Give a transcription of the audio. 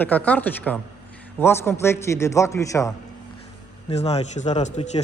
Така карточка. У вас в комплекті йде два ключа. Не знаю, чи зараз тут є.